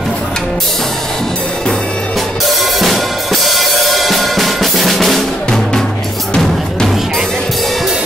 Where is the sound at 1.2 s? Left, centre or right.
Centre.